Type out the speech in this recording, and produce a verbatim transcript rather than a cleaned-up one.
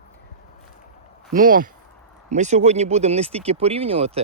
Ну, ми сьогодні будемо не стільки порівнювати,